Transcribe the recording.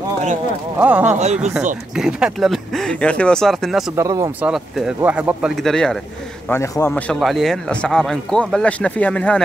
أيوه بالضبط. قريبات يا أخي صارت الناس تدربهم، صارت واحد بطل يقدر يعرف. طبعا يا اخوان ما شاء الله عليهن الأسعار عندكم، بلشنا فيها من هنا.